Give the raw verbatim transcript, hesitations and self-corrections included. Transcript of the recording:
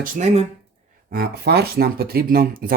Смачними. Фарш нам потрібно.